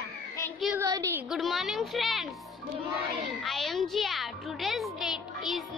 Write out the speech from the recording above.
Thank you, Gauri. Good morning, friends. Good morning. I am Jia. Today's date is